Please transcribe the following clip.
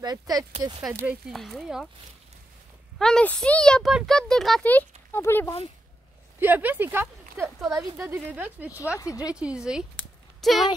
Ben, peut-être que ce sera déjà utilisé, hein. Ah, mais s'il n'y a pas le code de gratter, on peut les prendre. Puis le pire, c'est quand ton ami te donne des V-Bucks, mais tu vois que c'est déjà utilisé. Ouais.